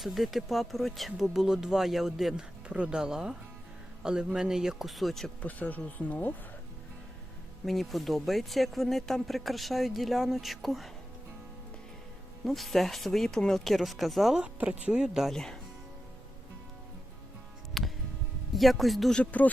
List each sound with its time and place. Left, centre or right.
0.0 s speech: centre
2.6 s speech: centre
5.4 s speech: left
7.6 s speech: centre
12.5 s speech: centre
14.3 s speech: centre
15.3 s speech: centre
17.8 s music: centre
18.5 s speech: centre
19.1 s speech: left